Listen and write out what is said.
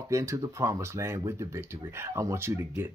Into the promised land with the victory. I want you to get